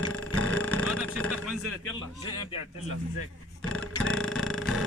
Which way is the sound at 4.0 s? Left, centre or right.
Centre.